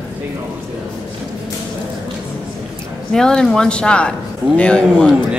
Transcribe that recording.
Nail it in one shot. Ooh, nail it in one.